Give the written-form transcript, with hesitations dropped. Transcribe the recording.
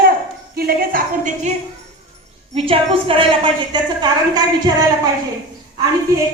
की लगेच आपण त्याची विचारपूस करायला पाहिजे, त्याचं कारण काय विचारायला पाहिजे आणि ती एक.